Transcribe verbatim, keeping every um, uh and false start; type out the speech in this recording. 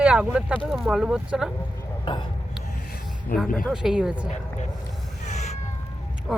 এই আগুনের তাপে তো মালুম হচ্ছে না, রান্নাটাও সেই হয়েছে।